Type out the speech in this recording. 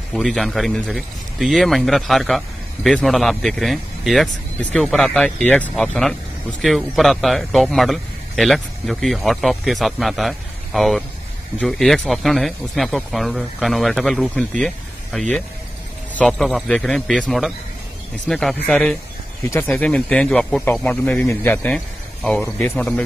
पूरी जानकारी मिल सके। तो ये महिंद्रा थार का बेस मॉडल आप देख रहे हैं AX, इसके ऊपर आता है AX optional, उसके ऊपर आता है top model LX जो कि हॉट टॉप के साथ में आता है। और जो AX optional है उसमें आपको कन्वर्टेबल रूफ मिलती है। और ये सॉफ्ट टॉप आप देख रहे हैं बेस मॉडल, इसमें काफ़ी सारे फीचर्स ऐसे मिलते हैं जो आपको टॉप मॉडल में भी मिल जाते हैं और बेस मॉडल में।